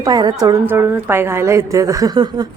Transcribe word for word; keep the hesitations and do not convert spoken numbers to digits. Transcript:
पायऱ्या चढून चढूनच पाय घायला येते.